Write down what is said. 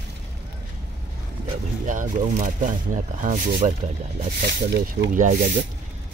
भैया गौ माता यहाँ कहाँ गोबर कर डाला। अच्छा चलो सूख जाएगा जब।